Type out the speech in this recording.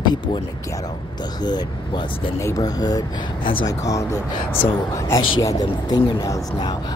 People in the ghetto, the hood was the neighborhood, as I called it. So as she had them fingernails now,